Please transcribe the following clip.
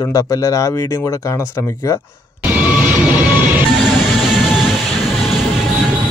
അപ്പോൾ എല്ലാവരും ആ വീഡിയോയും കൂടെ കാണാൻ ശ്രമിക്കുക.